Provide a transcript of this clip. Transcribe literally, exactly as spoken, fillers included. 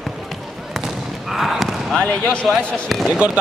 Vale, Joshua, eso sí. Bien cortado.